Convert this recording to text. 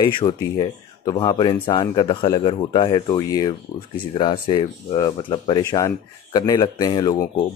होती है तो वहाँ पर इंसान का दखल अगर होता है तो ये किसी तरह से मतलब परेशान करने लगते हैं लोगों को।